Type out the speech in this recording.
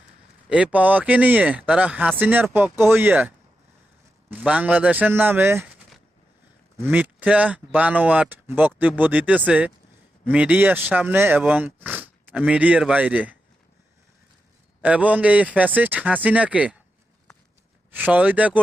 এই পাওয়াকে নিয়ে তারা হাসিনার পক্ষ হইয়া বাংলাদেশের নামে মিথ্যা বানোয়াট বক্তব্য দিতেছে মিডিয়ার সামনে এবং মিডিয়ার বাইরে, এবং এই ফ্যাসিস্ট হাসিনাকে সহায়তা।